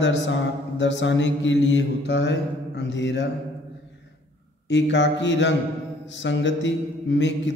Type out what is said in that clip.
दर्शाने के लिए होता है? अंधेरा। एकाकी रंग संगति में।